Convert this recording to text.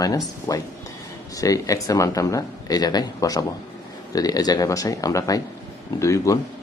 Minus Y. সেই এক্সের মানটা আমরা এই জায়গায় বসাবো। যদি এই জায়গায় বসাই, আমরা পাই দুই গুণ।